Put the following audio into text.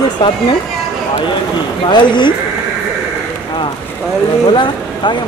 साथ में पायल जी। हाँ पायल जी बोला ना। कहाँ गया?